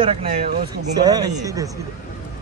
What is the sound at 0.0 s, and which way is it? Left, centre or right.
Speech, right.